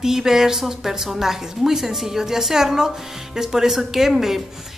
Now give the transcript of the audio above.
Diversos personajes, muy sencillos de hacerlo. Es por eso que me